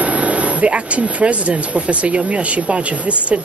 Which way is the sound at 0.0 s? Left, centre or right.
Right.